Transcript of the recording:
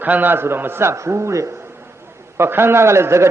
ခမ်းသားဆိုတော့ မစပ်ဘူးတဲ့။ ဟော ခမ်းသားကလည်း စကား